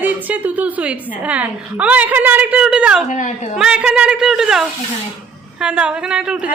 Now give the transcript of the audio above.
দিচ্ছে তুতুল সুইটস। হ্যাঁ, আমার এখানে আরেকটা রুটি দাও। মা, এখানে আরেকটা রুটি দাও। হ্যাঁ দাও, এখানে আরেকটা রুটি।